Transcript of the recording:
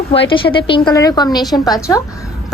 হোয়াইটের সাথে পিঙ্ক কালারের কম্বিনেশন পাচ্ছ।